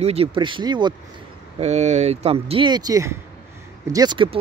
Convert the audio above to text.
Люди пришли, вот там дети, детская.